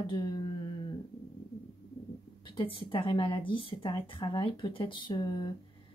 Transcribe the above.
De peut-être cet arrêt maladie, cet arrêt de travail, peut-être ce...